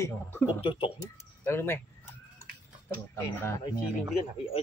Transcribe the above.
បុកចុះចុះទៅម៉េះ កាមេរ៉ាគ្នា ជីវិញលឿន។